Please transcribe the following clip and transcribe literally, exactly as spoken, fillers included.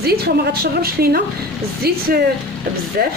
الزيت فما غتشربش لينا الزيت بزاف.